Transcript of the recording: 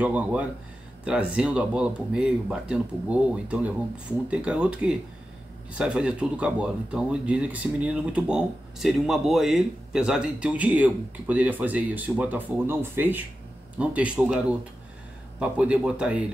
Jogam agora, trazendo a bola para o meio, batendo para o gol, então levando para o fundo. Tem canhoto que sabe fazer tudo com a bola. Então dizem que esse menino é muito bom, seria uma boa ele, apesar de ter o Diego, que poderia fazer isso. Se o Botafogo não fez, não testou o garoto para poder botar ele.